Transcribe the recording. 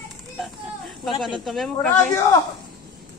Para cuando tomemos café. ¡Horacio!